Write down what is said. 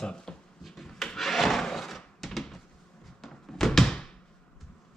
Up.